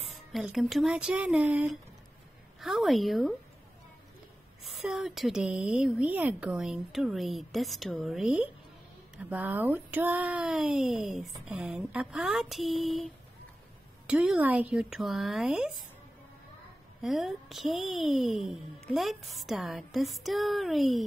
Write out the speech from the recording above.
Welcome to my channel. How are you? So today we are going to read the story about toys and a party. Do you like your toys? Okay, let's start the story.